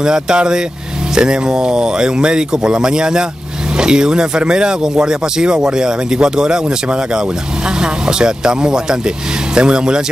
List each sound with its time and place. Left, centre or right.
0.0 s speech: centre